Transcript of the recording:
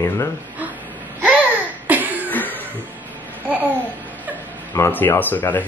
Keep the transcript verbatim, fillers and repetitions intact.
In them? Monty also got a